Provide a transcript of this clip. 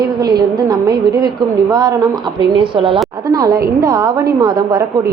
விளைவுகளிலிருந்து நம்மை விடுவிக்கும் நிவாரணம் அப்படின்னே சொல்லலாம். அதனால இந்த ஆவணி மாதம் வரக்கூடிய.